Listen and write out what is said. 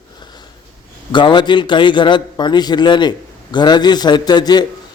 गावातील काही घरात पाणी शिरल्याने घरातील साहित्याचे.